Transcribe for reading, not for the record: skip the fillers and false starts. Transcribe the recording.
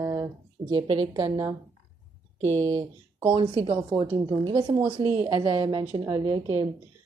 ये प्रेडिक्ट करना कि कौन सी टॉप 4 टीम्स होंगी। वैसे mostly, as I mention earlier, कि।